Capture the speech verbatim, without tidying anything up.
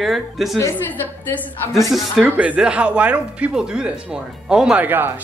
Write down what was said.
This is This is the, this is, I'm this is stupid. How, why don't people do this more? Oh my gosh.